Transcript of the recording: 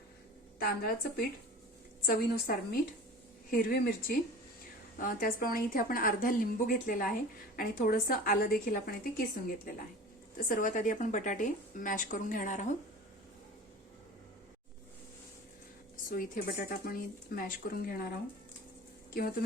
तांदळाचं पीठ, चवीनुसार मीठ, हिरवी मिरची, त्याचप्रमाणे इथे आपण अर्धा लिंबू घेतलेला आहे आणि थोडंसं आलं देखील आपण इथे किसून घेतलेलं आहे. तर सर्वात आधी आपण बटाटे मॅश करून घेणार आहोत. सो इथे बटाटा आपण मॅश करून घेणार आहोत किंवा तुम्ही